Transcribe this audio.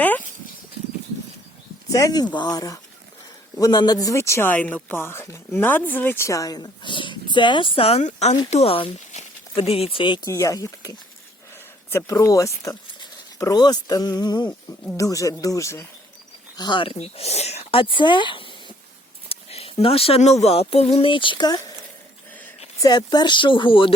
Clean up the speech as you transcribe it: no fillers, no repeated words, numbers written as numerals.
Це Вівара. Вона надзвичайно пахне. Надзвичайно. Це Сан Антуан. Подивіться, які ягідки. Це просто, просто, ну, дуже-дуже гарні. А це наша нова полуничка. Це першого.